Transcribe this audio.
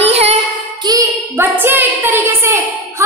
है कि बच्चे एक तरीके से।